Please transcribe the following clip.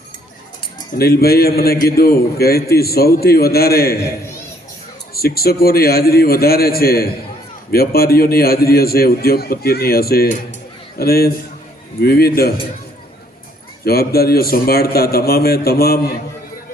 અનિલભાઈએ મને કીધું કે અહીંથી સૌથી વધારે શિક્ષકોની હાજરી વધારે છે, વેપારીઓની હાજરી હશે, ઉદ્યોગપતિની હશે અને વિવિધ જવાબદારીઓ સંભાળતા તમામે તમામ.